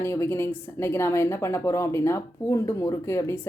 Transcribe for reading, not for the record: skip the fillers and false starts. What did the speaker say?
New beginnings. இன்றைக்கி நாம் என்ன பண்ண போகிறோம் அப்படின்னா, பூண்டு முறுக்கு எப்படி